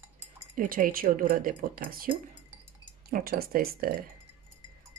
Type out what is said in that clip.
Deci aici iodură de potasiu. Aceasta este